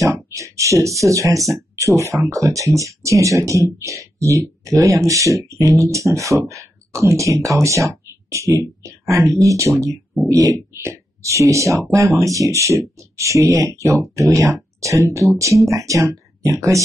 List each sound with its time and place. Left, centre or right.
0.0 s speech: right